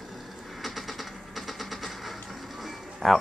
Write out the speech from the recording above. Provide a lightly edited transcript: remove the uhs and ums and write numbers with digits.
Out.